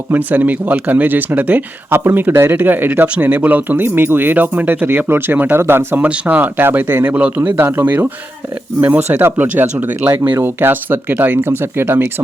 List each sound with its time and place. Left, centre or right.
0.1 s speech: right
6.0 s speech: right
7.5 s speech: right